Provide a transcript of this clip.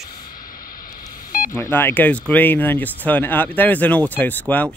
Like that, it goes green, and then just turn it up. There is an auto squelch.